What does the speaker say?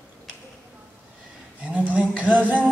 In a blink of an